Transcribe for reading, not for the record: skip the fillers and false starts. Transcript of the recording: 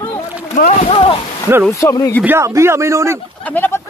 Na, unsa man ni gibiya, biya may nunig. Kami na.